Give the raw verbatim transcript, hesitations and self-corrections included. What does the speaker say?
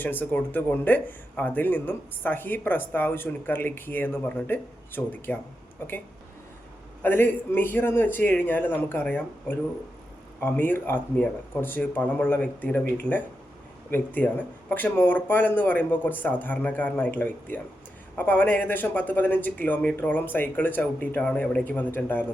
കൊടുത്തുകൊണ്ട് അതിൽ നിന്നും സഹി പ്രസ്താവ് ചുൻകർ ലിഖിയെ എന്ന് പറഞ്ഞിട്ട് ചോദിക്കാം. ഓക്കെ, അതിൽ മിഹിർ എന്ന് വെച്ച് കഴിഞ്ഞാൽ നമുക്കറിയാം ഒരു അമീർ ആദ്മിയാണ്, കുറച്ച് പണമുള്ള വ്യക്തിയുടെ വീട്ടിലെ വ്യക്തിയാണ്. പക്ഷെ മോർപ്പാൽ എന്ന് പറയുമ്പോൾ കുറച്ച് സാധാരണക്കാരനായിട്ടുള്ള വ്യക്തിയാണ്. അപ്പോൾ അവൻ ഏകദേശം പത്ത് പതിനഞ്ച് കിലോമീറ്ററോളം സൈക്കിൾ ചവിട്ടിയിട്ടാണ് എവിടേക്ക് വന്നിട്ടുണ്ടായിരുന്നത്?